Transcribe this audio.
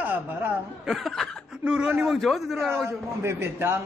Barang. Nuruni wong Jawa tuh wong Jawa. Ngombe wedang.